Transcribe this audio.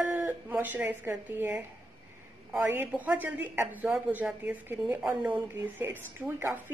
Moisturise करती है और ये बहुत जल्दी एब्जॉर्ब हो जाती है स्किन में और नॉन ग्रीसी है। It's true, काफी।